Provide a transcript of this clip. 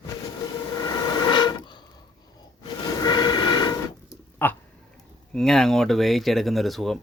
ഇങ്ങനെ അങ്ങോട്ട് വേവിച്ചെടുക്കുന്നൊരു സുഖം.